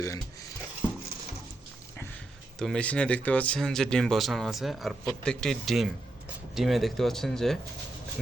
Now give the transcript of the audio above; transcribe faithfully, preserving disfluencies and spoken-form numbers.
দেবেন। তো মেশিনে দেখতে পাচ্ছেন যে ডিম বসানো আছে, আর প্রত্যেকটি ডিম ডিমে দেখতে পাচ্ছেন যে।